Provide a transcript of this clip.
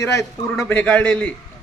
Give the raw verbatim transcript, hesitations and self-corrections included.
आहेत पूर्ण भेगाळलेली.